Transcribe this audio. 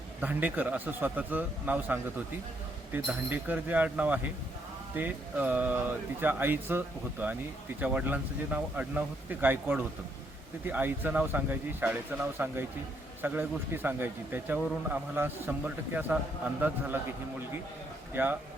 धांडेकर असं स्वतःचं नाव सांगत होती. ते धांडेकर जे आडनाव आहे ते तिच्या आईचं होतं आणि तिच्या वडिलांचं जे आडनाव होतं ते गायकवाड होतं. ते ती आईचं नाव सांगायची, शाळेचं नाव सांगायची, सगळ्या गोष्टी सांगायची. त्याच्यावरून आम्हाला 100% असा अंदाज झाला की ही मुलगी या.